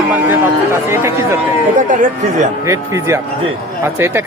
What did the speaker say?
আমার যে বাচ্চাটা আছে এটা কি জাতের? এটা একটা red Friesian. Red Friesian. জি। আচ্ছা, এটা।